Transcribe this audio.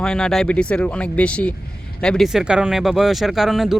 হয় না, ডায়াবেটিসের অনেক বেশি, ডায়াবেটিসের কারণে বা বয়সের কারণে।